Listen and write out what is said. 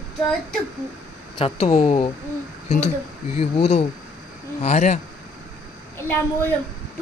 ചത്തുപോവോ? എന്ത് ഈ ഭൂതോ? ആരാ? എല്ലാം ഭൂതം.